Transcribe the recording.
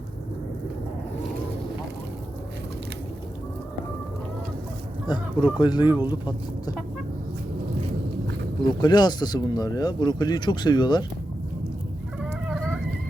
Heh, brokoliyi buldu, patlattı. Brokoli hastası bunlar ya. Brokoliyi çok seviyorlar.